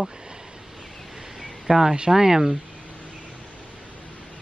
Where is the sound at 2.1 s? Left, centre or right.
Centre.